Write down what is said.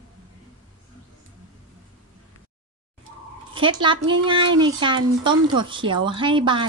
เคล็ดลับง่ายๆในการต้มถั่วเขียวให้บาน